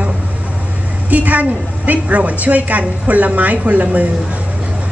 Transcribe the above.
ที่ท่านได้โปรดช่วยกันคนละไม้คนละมือ